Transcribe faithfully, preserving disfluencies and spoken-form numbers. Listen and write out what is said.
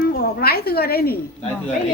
ออกหลายเทื่อได้นี่ หลายเทื่อ.